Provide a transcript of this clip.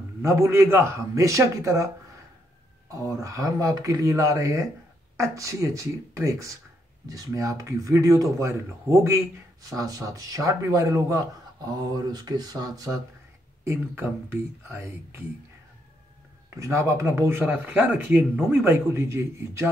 ना भूलिएगा हमेशा की तरह। और हम आपके लिए ला रहे हैं अच्छी अच्छी ट्रिक्स, जिसमें आपकी वीडियो तो वायरल होगी, साथ साथ शॉर्ट भी वायरल होगा और उसके साथ साथ इनकम भी आएगी। तो जनाब अपना बहुत सारा ख्याल रखिए, नोमी भाई को दीजिए इजाज़त।